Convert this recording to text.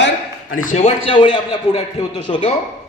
आणि शेवटच्या ओळी आपल्या पुढ्यात ठेवतो श्रोतो.